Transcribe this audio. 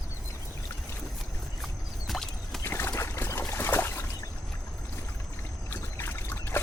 (no speech)